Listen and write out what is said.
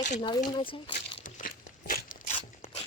એક નવીનમાં છે.